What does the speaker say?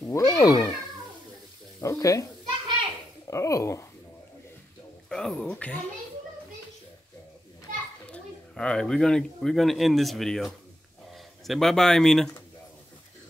Whoa. Okay. Oh. Oh, okay. All right, we're gonna end this video. Say bye-bye, Amina.